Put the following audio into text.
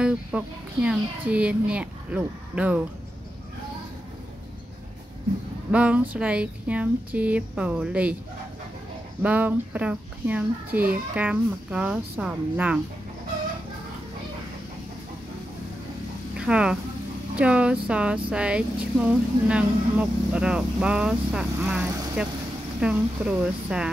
ឪពុកខ្ញុំជាអ្នកលក់ដូរ។ បងស្រីខ្ញុំជាប៉ូលិស។ បងប្រុសខ្ញុំជាកម្មករសំណង់។ ខ ចូរសរសេរឈ្មោះនិងមុខរបរសមាជិកក្នុងគ្រួសារ។